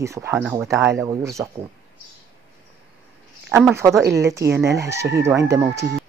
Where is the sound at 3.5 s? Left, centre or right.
Centre.